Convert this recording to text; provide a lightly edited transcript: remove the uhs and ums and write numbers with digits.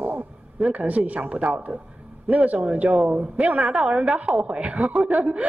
么，那可能是你想不到的。那个时候呢就没有拿到，人不要后悔。